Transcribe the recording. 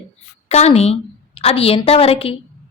కానీ అది ఎంతవరకు?